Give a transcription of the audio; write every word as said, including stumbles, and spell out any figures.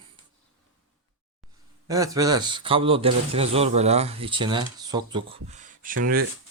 Evet beyler, kablo demetini zor bela içine soktuk. Şimdi.